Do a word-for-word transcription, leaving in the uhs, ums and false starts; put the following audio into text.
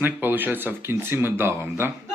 Часник, виходить, в кінці ми давим, да?